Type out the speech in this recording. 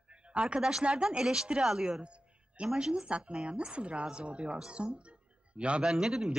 Arkadaşlardan eleştiri alıyoruz. İmajını satmaya nasıl razı oluyorsun? Ya ben ne dedim?